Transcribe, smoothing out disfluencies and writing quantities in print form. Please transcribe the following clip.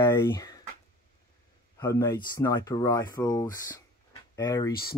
Homemade sniper rifles, Ares.